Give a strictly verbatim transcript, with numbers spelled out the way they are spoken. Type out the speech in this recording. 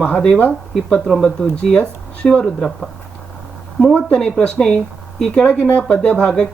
ಮಹಾದೇವ, ಇಪ್ಪತ್ತೊಂಬತ್ತು G S Shivarudrappa. ಮೂವತ್ತನೇ ಪ್ರಶ್ನೆ, ಈ ಕೆಳಗಿನ ಪದ್ಯಭಾಗಕ್ಕೆ.